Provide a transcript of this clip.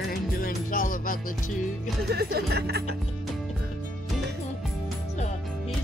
And doing it's all about the two. So he's